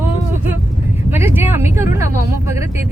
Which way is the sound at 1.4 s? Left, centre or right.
Centre.